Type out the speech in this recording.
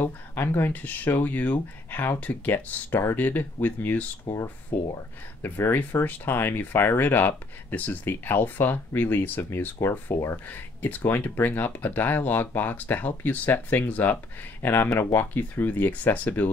I'm going to show you how to get started with MuseScore 4. The very first time you fire it up, this is the alpha release of MuseScore 4. It's going to bring up a dialog box to help you set things up, and I'm going to walk you through the accessibility.